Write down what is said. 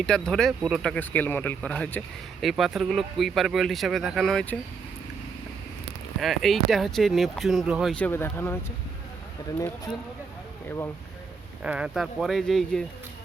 Metre ধরে পুরোটাকে scale model করা হয়েছে। এই পাথরগুলো কুইপার বেল্ট হিসাবে দেখানো হয়েছে। এইটা হচ্ছে নেপচুন গ্রহ হিসেবে দেখানো হয়েছে, এটা নেপচুন। এবং তারপরে যে এই যে